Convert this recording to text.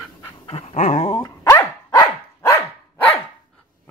(no speech)